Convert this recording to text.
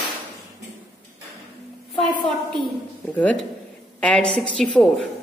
540. Good. Add 64.